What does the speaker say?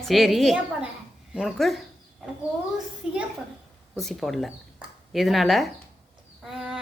சரி. உனக்கு எனக்கு ஊசியே போட. ஊசி போடல, எதனால?